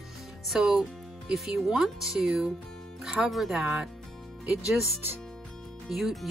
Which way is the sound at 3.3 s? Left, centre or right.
Centre.